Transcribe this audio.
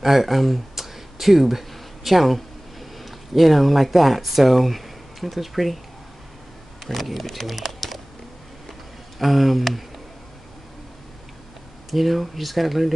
Tube channel, you know, like that. So that was pretty. Friend gave it to me. You know, you just got to learn to